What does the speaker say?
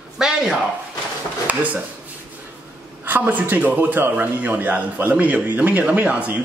But anyhow, listen. How much you think a hotel running here on the island for? Let me hear you. Let me answer you.